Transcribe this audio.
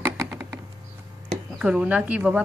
Corona की वबा।